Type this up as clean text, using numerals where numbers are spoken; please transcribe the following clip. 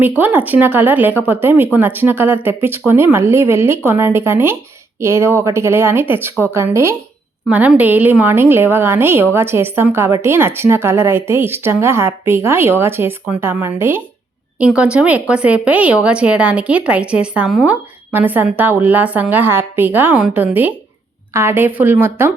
మీకు నచ్చిన కలర్ లేకపోతే మీకు నచ్చిన కలర్ తెప్పించుకొని మళ్ళీ వెళ్ళి కొనండి, కానీ ఏదో ఒకటి అని తెచ్చుకోకండి. మనం డైలీ మార్నింగ్ లేవగానే యోగా చేస్తాం కాబట్టి నచ్చిన కలర్ అయితే ఇష్టంగా హ్యాపీగా యోగా చేసుకుంటామండి. ఇంకొంచెం ఎక్కువసేపే యోగా చేయడానికి ట్రై చేస్తాము. మనసంతా ఉల్లాసంగా హ్యాపీగా ఉంటుంది. ఆ డే ఫుల్ మొత్తం.